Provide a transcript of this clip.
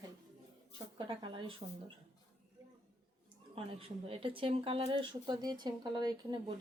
সবকটা কালারই সুন্দর, অনেক সুন্দর। এটা সেম কালারের সুতো দিয়ে সেম কালারের এখানে।